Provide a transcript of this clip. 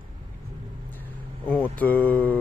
От.